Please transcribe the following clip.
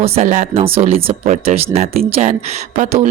Sa lahat ng solid supporters natin dyan, patuloy.